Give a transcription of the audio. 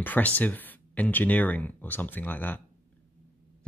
Impressive engineering or something like that.